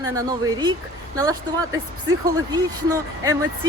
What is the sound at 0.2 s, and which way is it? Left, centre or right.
Speech, centre.